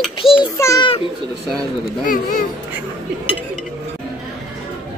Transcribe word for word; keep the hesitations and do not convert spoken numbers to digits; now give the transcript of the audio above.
Pizza. Pizza the size of a dinosaur.